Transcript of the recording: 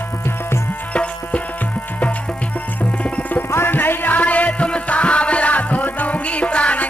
और नहीं आए तुम सांवरा तो दूंगी प्राण।